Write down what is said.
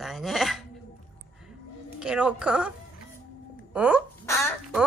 いね。ケロくん、うん？